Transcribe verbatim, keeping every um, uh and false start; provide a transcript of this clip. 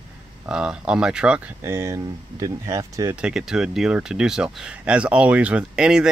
uh, on my truck and didn't have to take it to a dealer to do so. As always with anything.